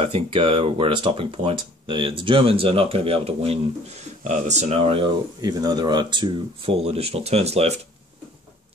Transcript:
I think we're at a stopping point. The Germans are not going to be able to win the scenario, even though there are 2 full additional turns left.